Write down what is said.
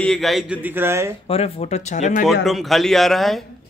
ये गाइस जो दिख रहा है, अरे फोटो अच्छा रहा ये फोटो में खाली आ रहा है।